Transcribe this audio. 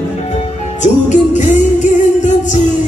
如今轻轻弹。